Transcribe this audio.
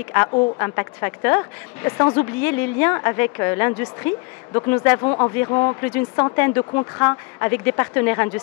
À haut impact factor, sans oublier les liens avec l'industrie. Donc nous avons environ plus d'une centaine de contrats avec des partenaires industriels.